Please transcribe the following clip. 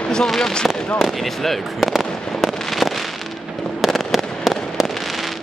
Dus dan reactie dan. Dit is leuk.